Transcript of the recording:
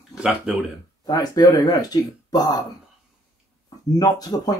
Because that's building. That's building, that's cheap. But not to the point.